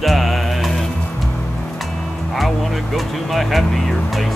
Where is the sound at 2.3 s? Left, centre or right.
Centre.